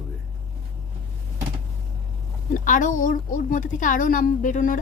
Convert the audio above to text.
আরও ওর মধ্যে থেকে আরও নাম বেরোনোর।